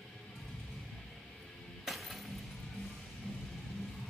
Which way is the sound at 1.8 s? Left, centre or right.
Centre.